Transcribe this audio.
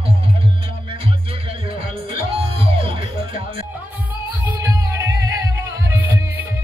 मोहल्ला में मच गयो हल्ला।